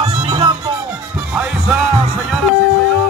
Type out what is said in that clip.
Castigando. Ahí se va, señoras y señores.